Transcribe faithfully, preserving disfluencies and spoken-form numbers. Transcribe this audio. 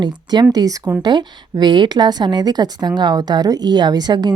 నిత్యం తీసుకుంటే weight loss అనేది ఖచ్చితంగా అవుతారు. ఈ అవిసె.